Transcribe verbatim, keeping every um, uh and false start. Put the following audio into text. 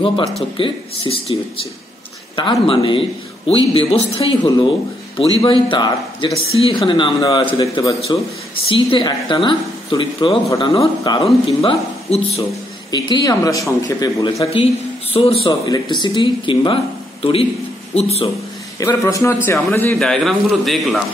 পার্থক্যের সৃষ্টি হচ্ছে। তার মানে ওই ব্যবস্থাই হলো পরিবাহী তার, যেটা সি এখানে নাম দেওয়া আছে দেখতে পাচ্ছ, সিতে একটানা তড়িৎ প্রবাহ ঘটানোর কারণ কিংবা উৎস। একেই আমরা সংক্ষেপে বলে থাকি source of electricity কিংবা তড়িৎ উৎস। এবার প্রশ্ন হচ্ছে, আমরা যে ডায়াগ্রামগুলো দেখলাম।